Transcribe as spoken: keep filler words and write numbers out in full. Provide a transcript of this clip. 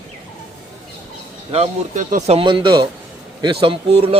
ह्या मूर्तीचा संबंध हे संपूर्ण.